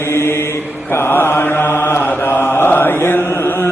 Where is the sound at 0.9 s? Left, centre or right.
Left.